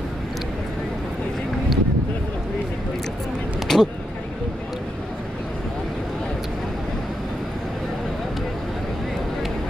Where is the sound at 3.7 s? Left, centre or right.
Centre.